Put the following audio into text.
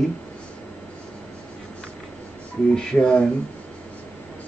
Kishan.